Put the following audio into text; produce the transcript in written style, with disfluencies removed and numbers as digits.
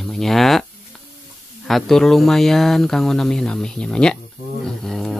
Nya hatur lumayan kanggo namih-namihnya mah nya.